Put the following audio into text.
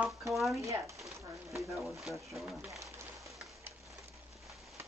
Kalani? Yes, it's on there. See, that one's not showing up. Yeah.